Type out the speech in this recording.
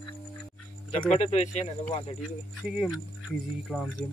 ꯖꯝꯄꯔꯗ ꯁꯤꯖꯤꯟꯅꯅꯕ 130ꯗꯨ꯫ ꯁꯤꯒꯤ PG ꯀ꯭ꯂꯥꯝꯁꯦ꯫